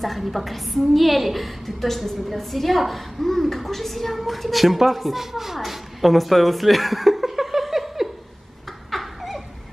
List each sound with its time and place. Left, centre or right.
0.0 s a woman's voice: centre
5.6 s chuckle: centre
8.9 s laughter: centre